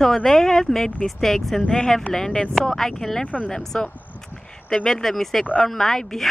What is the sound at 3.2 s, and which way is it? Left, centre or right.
Speech, left.